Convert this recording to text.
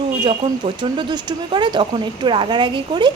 যখন প্রচণ্ড দুষ্টুমি করে তখন একটু রাগারাগি করি।